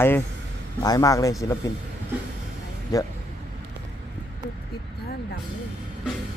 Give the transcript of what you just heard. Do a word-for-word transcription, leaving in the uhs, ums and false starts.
หลายมากเลยศิลปิน เยอะ ติดทางดำเลย